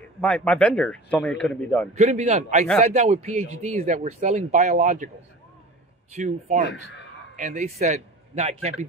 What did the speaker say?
My vendor told me it couldn't be done. Couldn't be done. I sat down with PhDs that were selling biologicals to farms, and they said, no, it can't be.